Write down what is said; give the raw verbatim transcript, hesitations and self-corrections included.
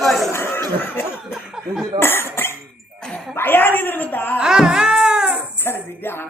భయానికి తిరుగుతా. సరే బిడ్డ.